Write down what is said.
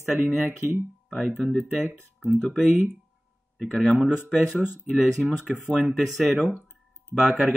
Esta línea de aquí, python detect.py, le cargamos los pesos y le decimos que fuente 0 va a cargar.